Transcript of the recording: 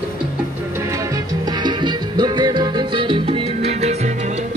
No quiero pensar en ti ni deshojar.